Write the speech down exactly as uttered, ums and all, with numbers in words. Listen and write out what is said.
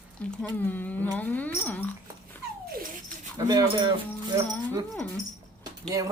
อืม ไม่เอาไม่เอาไม่เอา เนี่ย.